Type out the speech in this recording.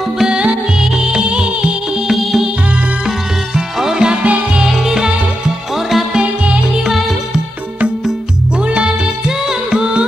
Bengi. Ora pengen dirayu, ora pengen diwayu, kulane cemburu.